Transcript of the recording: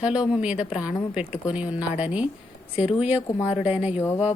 అబ్షాలోము మీద ప్రాణము పెట్టుకొని ఉన్నాడని సెరూయా కుమారుడైన యోవాబు.